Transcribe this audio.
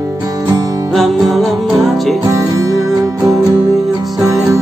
Lama-lama C. Terlihat sayang.